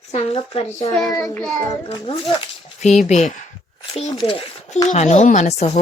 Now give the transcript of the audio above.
సంఘ పరిచారకురాలు Phoebe Phoebe అను మన.